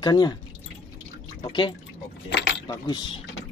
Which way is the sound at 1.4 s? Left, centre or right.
Centre.